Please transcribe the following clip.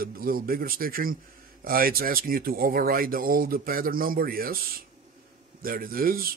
A little bigger stitching. It's asking you to override the old pattern number. Yes. There it is.